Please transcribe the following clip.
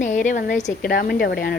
നേരെ വന്നത് ചെക്ക് ഡാമിന്റെ അവിടെയാണ്.